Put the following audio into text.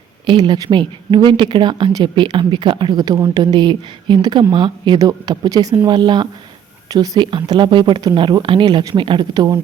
ఏ లక్ష్మి, నువ్వేంటిక్కడ అని చెప్పి అంబిక అడుగుతూ ఉంటుంది. ఎందుకమ్మా ఏదో తప్పు చేసిన వాళ్ళ చూసి అంతలా భయపడుతున్నారు అని లక్ష్మి అడుగుతూ ఉంటుంది.